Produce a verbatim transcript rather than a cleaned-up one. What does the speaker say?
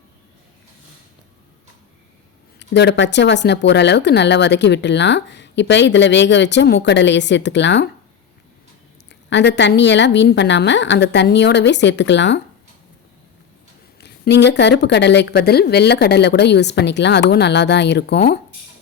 இதோட பச்சை வாசனை போகிற அளவுக்கு நல்லா வதக்கி விட்டுடலாம். இப்போ இதில் வேக வச்ச மூக்கடலையை சேர்த்துக்கலாம். அந்த தண்ணியெல்லாம் வீண் பண்ணாமல் அந்த தண்ணியோடவே சேர்த்துக்கலாம். நீங்கள் கருப்பு கடலைக்கு பதில் வெள்ளை கடலை கூட யூஸ் பண்ணிக்கலாம், அதுவும் நல்லா தான் இருக்கும்.